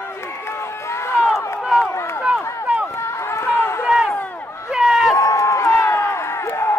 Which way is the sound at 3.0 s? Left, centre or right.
Left.